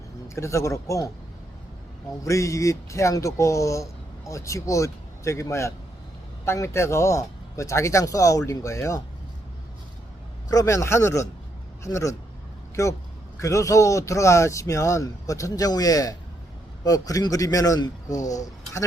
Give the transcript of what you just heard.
그래서 그렇고 우리 이 태양도 그 지구 저기 뭐야 땅 밑에서 그 자기장 쏘아 올린 거예요. 그러면 하늘은 교도소 들어가시면 그 천정 위에 그 그림 그리면은 그 하늘.